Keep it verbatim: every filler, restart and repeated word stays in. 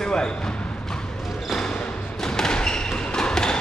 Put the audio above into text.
Two eight.